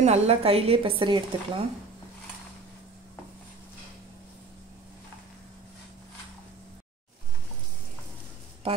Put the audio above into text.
நல்லா கையிலே பெசரி எடுத்துக்கலாம்.